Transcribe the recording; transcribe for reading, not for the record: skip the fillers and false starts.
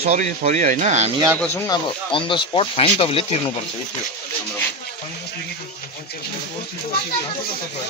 Sorry फरी होइन, हामी आएको छौँ। अब on the spot fine तपाईँले तिर्नुपर्छ, यति हो हाम्रो।